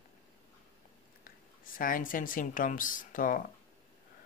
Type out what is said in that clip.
Signs and symptoms. তো।